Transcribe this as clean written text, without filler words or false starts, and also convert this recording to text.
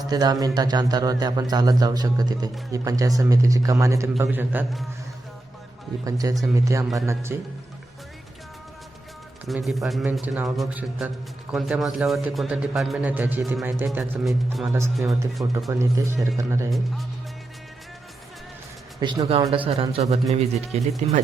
ते 10 मिनिटाच्या अंतरावरती आपण चालत जाऊ शकतो तिथे. ही पंचायत समितीची कमानी तुम्ही बघू शकतात. ही पंचायत समिती अंबरनाथची. तुम्ही डिपार्टमेंटचे नाव बघू शकतात. कोणत्या मजल्यावरती कोणतं डिपार्टमेंट आहे त्याची इथे माहिती आहे. त्याचं मी तुम्हाला स्क्रीनवरती फोटो पण इथे शेअर करणार आहे. विष्णू गावंडा सरांसोबत मी व्हिजिट केली ती.